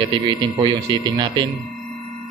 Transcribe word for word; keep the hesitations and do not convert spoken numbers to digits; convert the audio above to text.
Negative eighteen po yung setting natin.